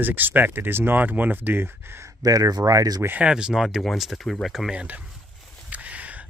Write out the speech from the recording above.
As expected, is not one of the better varieties we have, is not the ones that we recommend.